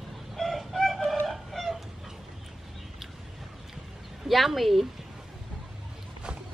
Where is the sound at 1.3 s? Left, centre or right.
Centre.